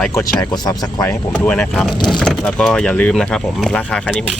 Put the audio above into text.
ไลค์กดแชร์กด Subscribe ให้ผมด้วยนะครับ แล้วก็อย่าลืมนะครับผมราคาคันนี้ผม